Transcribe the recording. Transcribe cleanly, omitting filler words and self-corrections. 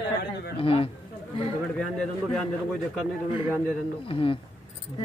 2 minute बयान दे दूँ, बयान दे दूँ, कोई दिक्कत नहीं, 2 मिनट बयान दे दूँ।